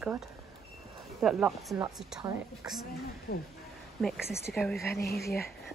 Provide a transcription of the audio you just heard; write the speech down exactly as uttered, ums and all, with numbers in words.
Good. Got lots and lots of tonics and mixes to go with any of your.